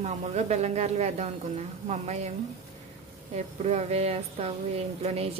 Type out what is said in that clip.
మామూలుగా బెల్లం గారెలు వేద్దాం అనుకున్నా, మా అమ్మాయి ఏమో ఎప్పుడు అవే వేస్తావు ఇంట్లోనే.